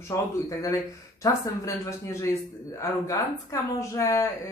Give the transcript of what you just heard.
Przodu i tak dalej. Czasem wręcz właśnie, że jest arogancka może.